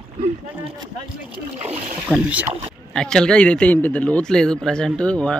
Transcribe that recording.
ఒక్క నిమిషం. యాక్చువల్గా ఇదైతే ఏం పెద్ద లోతు లేదు ప్రజెంట్.